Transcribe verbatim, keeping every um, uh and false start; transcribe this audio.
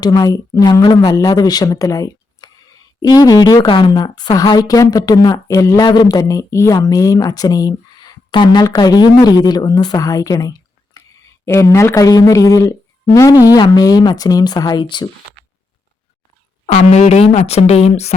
മറ്റുമായി ഞങ്ങളും വല്ലാതെ വിഷമത്തിലായി. ഈ വീഡിയോ കാണുന്ന സഹായിക്കാൻ പറ്റുന്ന എല്ലാവരും തന്നെ ഈ അമ്മയെയും അച്ഛനെയും തന്നാൽ കഴിയുന്ന രീതിയിൽ ഒന്ന് സഹായിക്കണേ. എന്നാൽ കഴിയുന്ന രീതിയിൽ ഞാൻ ഈ അമ്മയെയും അച്ഛനെയും സഹായിച്ചു. അമ്മയുടെയും അച്ഛന്റെയും.